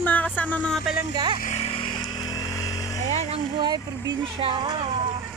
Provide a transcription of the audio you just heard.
Mga kasama, mga palangga. Ayan, ang buhay probinsya.